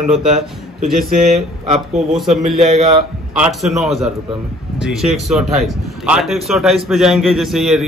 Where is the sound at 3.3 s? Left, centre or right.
Centre.